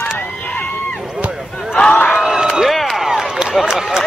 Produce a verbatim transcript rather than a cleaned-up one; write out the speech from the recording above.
Yeah!